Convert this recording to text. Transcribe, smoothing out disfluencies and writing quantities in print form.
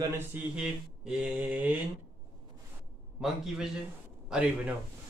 Gonna see him in monkey version. I don't even know.